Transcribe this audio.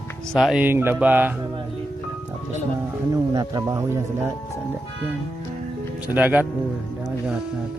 Saing, laba. Tapos na ano, natrabaho yan sa yan. Sa dagat. Oo, dagat na.